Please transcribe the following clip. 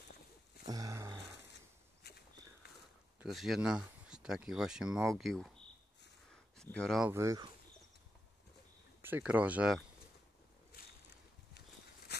To jest jedna z takich właśnie mogił zbiorowych. Przykro, że